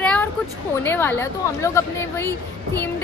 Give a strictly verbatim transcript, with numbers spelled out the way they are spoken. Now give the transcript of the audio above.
है और कुछ होने वाला है, तो हम लोग अपने वही थीम।